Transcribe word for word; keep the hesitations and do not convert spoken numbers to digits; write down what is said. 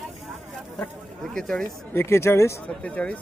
एकेचाळीस. एकेचाळीस. सत्तेचाळीस.